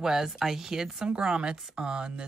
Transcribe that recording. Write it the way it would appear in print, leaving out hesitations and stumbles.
Was I hid some grommets on